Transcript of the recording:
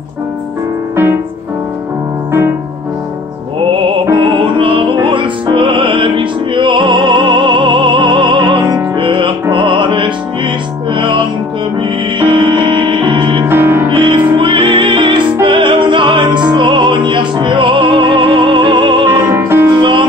Como una dulce visión te apareciste ante mí y fuiste una ensoñación. La